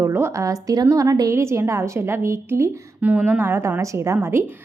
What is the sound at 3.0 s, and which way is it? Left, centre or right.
A woman's voice, centre.